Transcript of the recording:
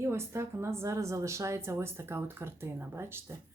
І ось так у нас зараз залишається ось така от картина, бачите?